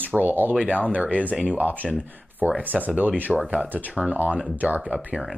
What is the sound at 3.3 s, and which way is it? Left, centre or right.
Speech, right.